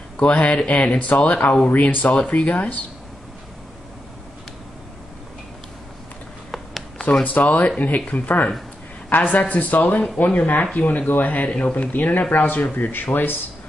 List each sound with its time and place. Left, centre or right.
0.2 s speech: left
7.2 s speech: left
10.6 s speech: left
11.1 s speech: left